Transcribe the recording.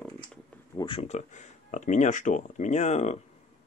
В общем-то, от меня что? От меня.